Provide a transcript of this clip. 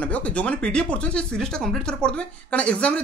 ନେବେ। ଓକେ, ଯେଉଁମାନେ PDF ପଢ଼ୁଛନ୍ତି, ସେ ସିରିଜଟା କମ୍ପ୍ଲିଟ୍ ଥରେ ପଢ଼ିଦେବେ, କାରଣ ଏକ୍ଜାମରେ।